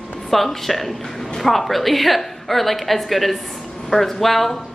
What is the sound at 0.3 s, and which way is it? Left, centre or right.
A woman's voice, centre.